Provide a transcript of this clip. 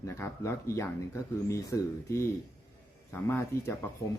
นะครับ แล้วอีกอย่างหนึ่งก็คือมีสื่อที่ สามารถที่จะประโคม